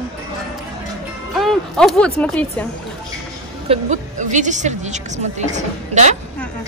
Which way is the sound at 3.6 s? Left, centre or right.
Right.